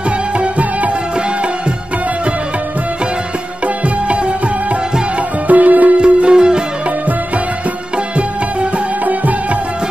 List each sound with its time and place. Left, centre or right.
5.5 s music: right
5.9 s music: right